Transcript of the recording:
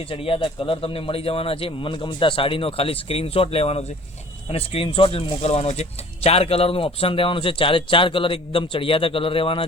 ચડિયાતા colour તમને મળી જવાના છે. મનગમતા સાડીનો ખાલી સ્ક્રીનશોટ લેવાનો છે અને સ્ક્રીનશોટ મોકલવાનો છે. ચાર કલરનું ઓપ્શન રહેવાનું છે. ચારે ચાર કલર એકદમ ચડિયાતા કલર રહેવાના.